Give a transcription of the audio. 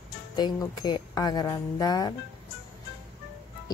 Tengo que agrandar.